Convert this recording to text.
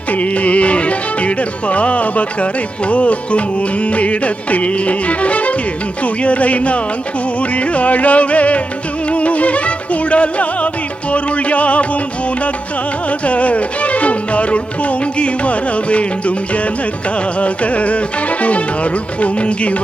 இடர் பாவ கரை போக்கும் உன்னிடத்தில் என் துயரை நான் கூறி அழ வேண்டும். உடலாவி பொருள் யாவும் உனக்காக, உன் அருள் பொங்கி வர வேண்டும் எனக்காக, உன் அருள் பொங்கி.